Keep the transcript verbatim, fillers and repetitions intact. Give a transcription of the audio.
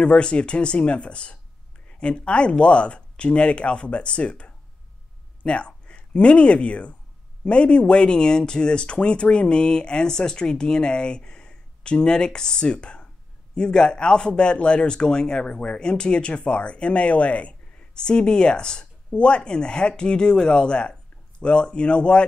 University of Tennessee, Memphis. And I love genetic alphabet soup. Now, many of you may be wading into this twenty-three and me Ancestry D N A genetic soup. You've got alphabet letters going everywhere, M T H F R, M A O A, C B S. What in the heck do you do with all that? Well, you know what?